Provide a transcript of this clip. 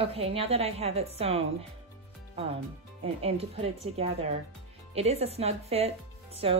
Okay, now that I have it sewn and to put it together, it is a snug fit, so